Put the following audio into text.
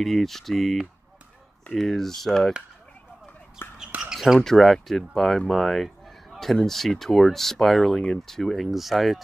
ADHD is counteracted by my tendency towards spiraling into anxiety.